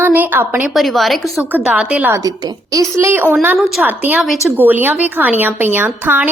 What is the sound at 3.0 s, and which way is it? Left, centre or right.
A woman's voice, right.